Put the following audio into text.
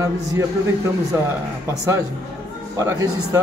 E aproveitamos a passagem para registrar.